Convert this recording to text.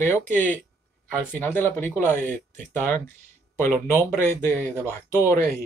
Creo que al final de la película están pues los nombres de los actores.